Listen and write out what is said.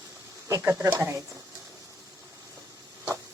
एकत्र करायचं.